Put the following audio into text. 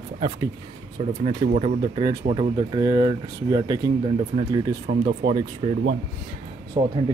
FT. So definitely whatever the trades we are taking, then definitely it is from the Forex Trade One. So authenticity.